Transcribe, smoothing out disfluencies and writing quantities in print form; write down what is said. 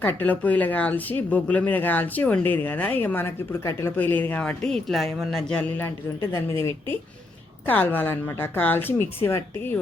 కట్టెల పొయ్యిలో కాల్చి బొగ్గుల మీద కాల్చి వండేది కదా. ఇక మనకి ఇప్పుడు కట్టెల పొయ్యి లేదు కాబట్టి ఇట్లా ఏమన్నా జల్లి లాంటిది ఉంటే దాని మీద పెట్టి కాల్వాలన్నమాట. కాల్చి మిక్సీ పట్టి.